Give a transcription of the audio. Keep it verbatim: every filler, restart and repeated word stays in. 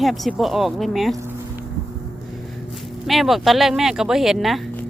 ทบสิบ่ออกเลยแม่ แม่บอกตอนแรกแม่ก็บ่เห็นนะ